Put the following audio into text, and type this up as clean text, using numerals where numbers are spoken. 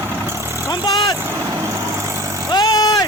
সম্পদ। ওই।